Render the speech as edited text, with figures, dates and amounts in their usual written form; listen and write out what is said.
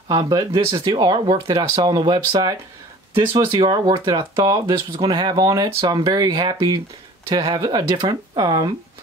But this is the artwork that I saw on the website. This was the artwork that I thought this was going to have on it, so I'm very happy to have a different